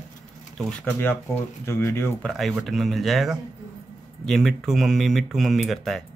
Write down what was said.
तो उसका भी आपको जो वीडियो ऊपर आई बटन में मिल जाएगा। ये मिट्ठू मम्मी मिट्ठू मम्मी करता है।